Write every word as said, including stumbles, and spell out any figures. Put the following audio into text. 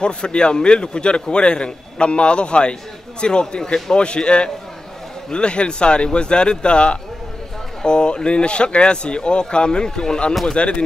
Hor fadhiyaa meel ku jara ku wareeran dhammaado hay si roobta inkay dhooshi ee la xil saaray wasaaradda oo nina shaqeeyasi oo kaamimkii un anna wasaaradii.